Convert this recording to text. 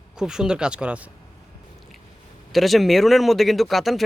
খুব সুন্দর কাজ করা আছে। তো এটা হচ্ছে মেরুনের মধ্যে কিন্তু কাতান।